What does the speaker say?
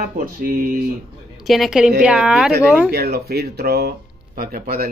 Por si tienes que limpiar algo. Limpiar los filtros para que pueda.